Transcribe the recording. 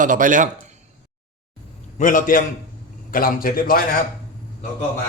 ต่อไปเลยครับ เมื่อเราเตรียมกระหล่ำเสร็จเรียบร้อยนะครับ เราก็มา